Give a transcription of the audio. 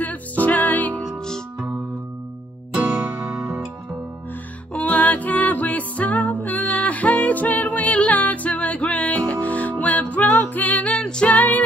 Change. Why can't we stop the hatred? We learn to agree. We're broken and jaded.